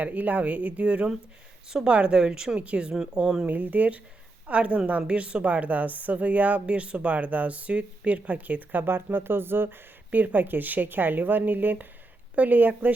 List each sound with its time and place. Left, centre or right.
0.0 s speech: right
3.2 s speech: centre
3.4 s speech: right
8.9 s speech: right